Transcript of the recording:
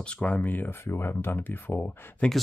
Subscribe me if you haven't done it before. Thank you.